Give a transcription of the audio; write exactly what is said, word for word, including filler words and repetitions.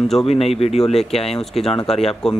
जो भी नई वीडियो लेके आए हैं उसकी जानकारी आपको।